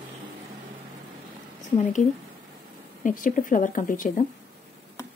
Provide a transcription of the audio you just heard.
So మనకి next ఇప్పుడు flower complete చేద్దాం.